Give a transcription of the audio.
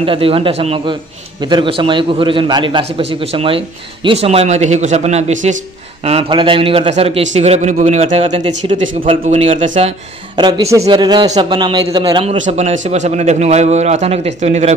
घन्टा 2 घन्टासम्मको भित्रको समय, कुखुरो जुन भाले बासेपछिको समय, यो समयमा देखेको सपना विशेष फलदायी हुने गर्दछ र केही शीघ्र पनि पुग्ने गर्दछ, अत्यन्तै छिटो त्यसको फल पुग्ने गर्दछ। र विशेष गरेर सपनामा यदि तपाईँले राम्रो सपना, शुभ सपना देख्नुभयो र अचानक त्यस्तो निद्रा।